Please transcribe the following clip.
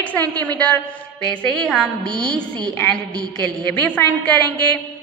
Centimetre. वैसे ही हम B, C and D के लिए भी फाइंड करेंगे।